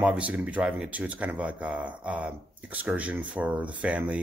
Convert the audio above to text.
I'm obviously going to be driving it too. It's kind of like a excursion for the family.